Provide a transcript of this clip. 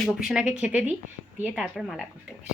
গোপুসোনাকে খেতে দিই, দিয়ে তারপর মালা করতে বসি।